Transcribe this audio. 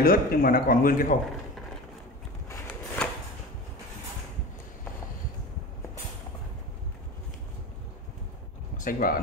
Lướt nhưng mà nó còn nguyên cái hộp. Sách vở.